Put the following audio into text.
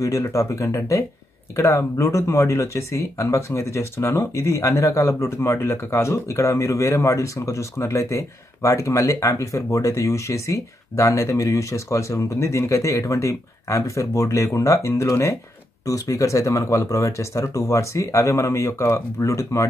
వీడియోలో టాపిక్ ఏంటంటే ఇక్కడ బ్లూటూత్ మాడ్యూల్ వచ్చేసి అన్బాక్సింగ్ అయితే చేస్తున్నాను. ఇది అన్ని రకాల బ్లూటూత్ మాడ్యూల్ లెక్క కాదు. ఇక్కడ మీరు వేరే మాడ్యూల్స్ కనుక చూసుకున్నట్లయితే వాటికి మళ్ళీ యాంప్లిఫైర్ బోర్డు అయితే యూజ్ చేసి దాన్ని అయితే మీరు యూజ్ చేసుకోవాల్సి ఉంటుంది. దీనికైతే ఎటువంటి యాంప్లిఫైర్ బోర్డు లేకుండా ఇందులోనే 2 స్పీకర్స్ అయితే మనకు వాళ్ళు ప్రొవైడ్ చేస్తారు, 2 వాట్స్. అవే మనం ఈ యొక్క బ్లూటూత్ మాడ్యూల్.